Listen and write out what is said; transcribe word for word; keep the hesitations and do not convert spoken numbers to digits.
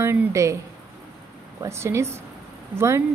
One day. Question is one.